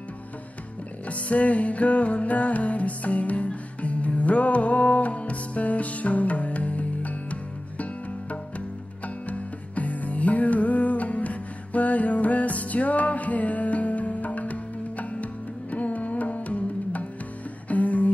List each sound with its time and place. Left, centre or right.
1.0 s music: left